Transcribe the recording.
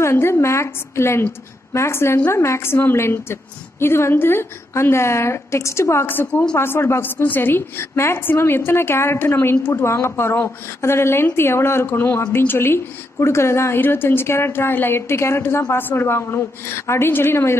வந்து maths length. Maths லென்த்னா maximum length. இது வந்து அந்த டெக்ஸ்ட் பாக்ஸுக்கும் பாஸ்வேர்டு பாக்ஸுக்கும் சரி, மேக்ஸிமம் எத்தனை கேரக்டர் நம்ம இன்புட் வாங்க போகிறோம், அதோட லென்த் எவ்வளோ இருக்கணும் அப்படின்னு சொல்லி கொடுக்கறது தான். 25 கேரக்டரா இல்லை 8 கேரக்டர் தான் பாஸ்வேர்டு வாங்கணும் அப்படின்னு சொல்லி நம்ம.